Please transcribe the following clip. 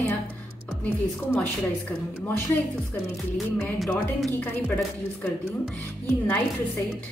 अपने फेस को मॉइस्चराइज करूँगी। मॉइस्चराइज यूज़ करने के लिए मैं डॉट एंड की का ही प्रोडक्ट यूज़ करती हूँ। ये नाइट रिसेट।